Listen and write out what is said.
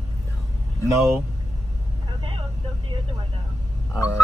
No. Okay, we'll still see you at the window. All right.